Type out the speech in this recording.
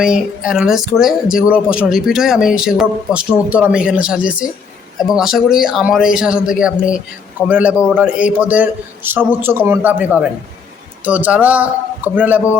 Analyse করে যেগুলো প্রশ্ন রিপিট হয়, আমি সেগুলোর প্রশ্ন উত্তর আমি এখানে সাজিয়েছি এবং আশা করি আমার এই সাজেশন থেকে আপনি computer lab operator এই পদের সর্বোচ্চ কমনটা আপনি পাবেন। তো যারা কম্পিউটার ল্যাব।